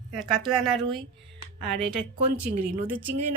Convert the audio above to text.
কাতলা না রুই? আর এটা কোন চিংড়ি, নদীর চিংড়ি?